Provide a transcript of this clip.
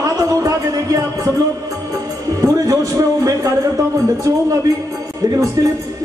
हाथों को उठा के देखिए, आप सब लोग पूरे जोश में हो। मैं कार्यकर्ताओं को नचवाऊंगा भी, लेकिन उसके लिए।